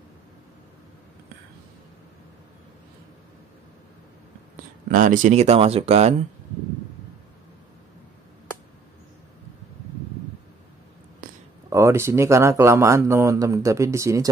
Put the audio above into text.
Nah, di sini kita masukkan. Oh, di sini karena kelamaan teman-teman, tapi di sini.